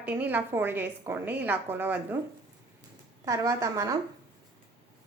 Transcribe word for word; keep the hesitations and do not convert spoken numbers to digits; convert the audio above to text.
పట్టీని ఇలా ఫోల్డ్ చేసుకోండి, ఇలా కొలవద్దు. తర్వాత మనం.